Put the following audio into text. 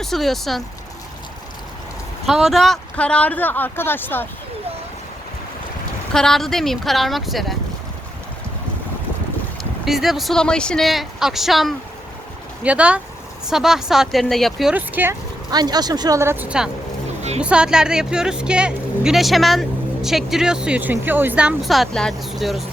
Suluyorsun? Havada karardı arkadaşlar. Karardı demeyeyim, kararmak üzere. Biz de bu sulama işini akşam ya da sabah saatlerinde yapıyoruz ki ancak aşkım şuralara tutan. Bu saatlerde yapıyoruz ki güneş hemen çektiriyor suyu çünkü. O yüzden bu saatlerde suluyoruz.